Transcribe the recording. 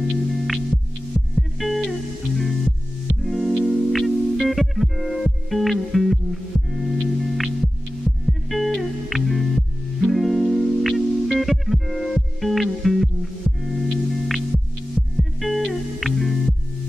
(no speech)